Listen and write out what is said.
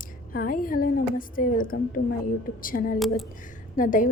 Hi, hello, ನಮಸ್ತೆ, welcome to my YouTube channel. ಇವತ್ತು ನಾ ದಯವಿಟ್ಟು.